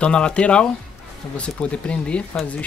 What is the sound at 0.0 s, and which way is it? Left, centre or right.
Speech, centre.